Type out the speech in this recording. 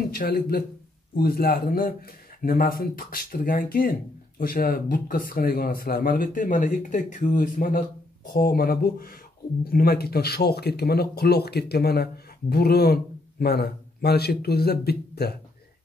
Shunchalik bular o'zlarini nimasini tiqishtirganki, o'sha butga sig'inadigan narsalar. Mana bu yerda mana ikkita ko'z, mana bu nima ketgan, shox ketgan, mana quloq ketgan, mana burun, mana shu yerda o'zida bitta.